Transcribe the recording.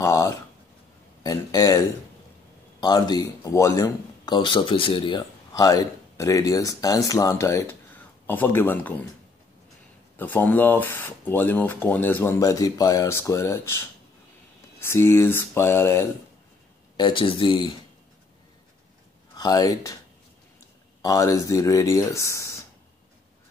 R and L are the volume, curved surface area, height, radius and slant height of a given cone. The formula of volume of cone is 1 by 3 pi r square h. C is pi r L, h is the height, R is the radius.